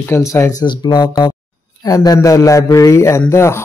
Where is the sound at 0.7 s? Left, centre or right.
Left.